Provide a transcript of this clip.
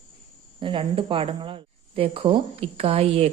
രണ്ട് പാഠങ്ങളാണ്. ദേഖോ ഇക്കായി.